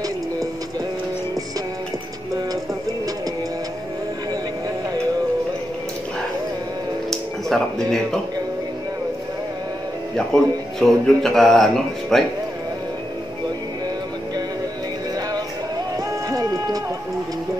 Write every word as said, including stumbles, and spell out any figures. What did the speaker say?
Hanggang sa mapapalaya. Halika tayo. Ang sarap din nito. Yakult, soju, tsaka ano, Sprite. Halika, pakinggan.